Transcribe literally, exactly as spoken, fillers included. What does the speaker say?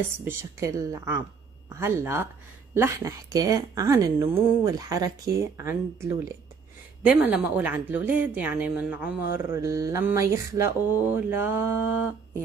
بشكل عام. هلأ رح نحكي عن النمو الحركي عند الأولاد. دايما لما أقول عند الأولاد يعني من عمر لما يخلقوا ل.